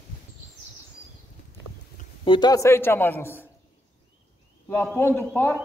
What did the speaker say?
Uitați, aici am ajuns. La Podul Parc.